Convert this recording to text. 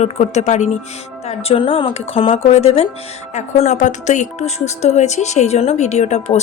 করতে পারিনি, তার জন্য আমাকে ক্ষমা করে দেবেন। এখন আপাতত একটু সুস্থ হয়েছি, সেই জন্য ভিডিওটা পোস্ট।